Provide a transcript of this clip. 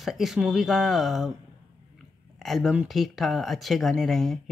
इस मूवी का एल्बम ठीक था, अच्छे गाने रहे हैं।